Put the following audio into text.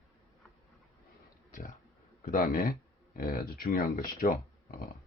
자, 그 다음에 아주 중요한 것이죠.